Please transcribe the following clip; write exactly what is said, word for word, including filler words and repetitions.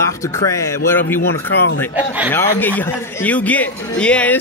Lobster crab, whatever you want to call it. Y'all get, you get, yeah.